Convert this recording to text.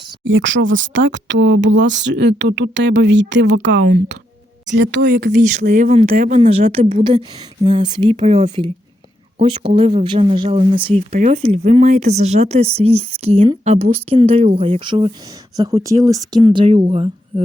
Якщо у вас так, то, будь ласка, то тут треба війти в аккаунт. Після того, як війшли, вам треба нажати буде на свій профіль. Ось коли ви вже нажали на свій профіль, ви маєте зажати свій скін або скін друга, якщо ви захотіли скін друга.